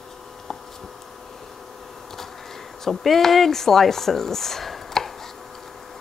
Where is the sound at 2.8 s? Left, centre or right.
Centre.